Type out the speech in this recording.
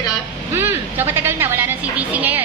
So matagal na, wala nang CDC ngayon.